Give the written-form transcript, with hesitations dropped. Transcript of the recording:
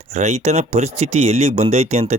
ರೈತನ ಪರಿಸ್ಥಿತಿ ಎಲ್ಲಿಗೆ ಬಂದೈತಿ ಅಂತ.